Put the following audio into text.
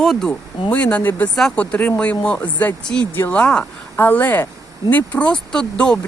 Ми на небесах отримуємо за ті діла, але не просто добрі.